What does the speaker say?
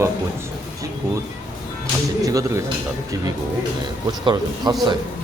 갖고 찍고 다시 찍어 드리겠습니다. 비비고, 예, 고춧가루 좀 탔어요.